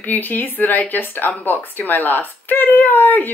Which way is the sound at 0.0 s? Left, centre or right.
Left.